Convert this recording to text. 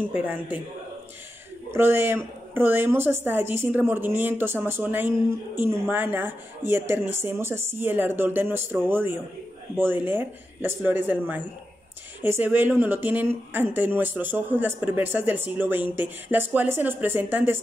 Imperante. Rodeemos hasta allí sin remordimientos, amazona inhumana, y eternicemos así el ardor de nuestro odio. Baudelaire, Las flores del mal. Ese velo no lo tienen ante nuestros ojos las perversas del siglo XX, las cuales se nos presentan.